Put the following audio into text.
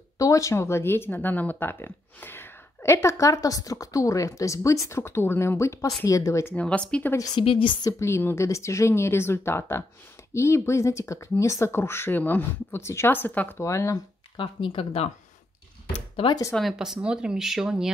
То, чем вы владеете на данном этапе. Это карта структуры, то есть быть структурным, быть последовательным, воспитывать в себе дисциплину для достижения результата и быть, знаете, как несокрушимым. Вот сейчас это актуально как никогда. Давайте с вами посмотрим еще не